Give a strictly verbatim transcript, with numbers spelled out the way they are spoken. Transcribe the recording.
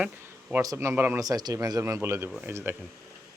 WhatsApp number, আমরা সাইজটা measurement বলে দেবো। এই যে দেখেন।